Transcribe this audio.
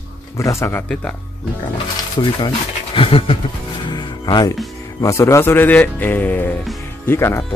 ぶら下がってたらいいかな。そういう感じ。はい。まあ、それはそれで、いいかなと。